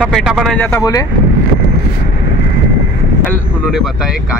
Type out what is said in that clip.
PETA बनाया जाता बोले? कल उन्होंने बताया।